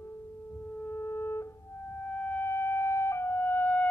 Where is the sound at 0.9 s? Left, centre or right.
Left.